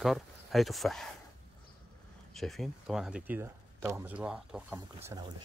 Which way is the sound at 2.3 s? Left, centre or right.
Centre.